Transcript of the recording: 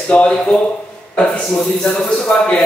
Storico, tantissimo utilizzato questo qua che è.